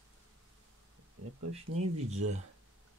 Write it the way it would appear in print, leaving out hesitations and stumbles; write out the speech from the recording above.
Jakoś nie widzę.